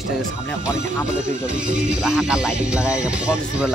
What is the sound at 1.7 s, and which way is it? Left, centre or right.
Speech, centre.